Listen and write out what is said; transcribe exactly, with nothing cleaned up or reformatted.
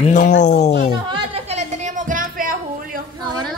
No. Y nosotros que le teníamos gran fe a Julio. Ahora.